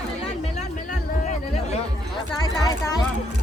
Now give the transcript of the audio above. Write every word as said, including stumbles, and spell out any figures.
เมลอนเมลอนเมลอนเลยเร็วๆซ้ายซ้ายซ้าย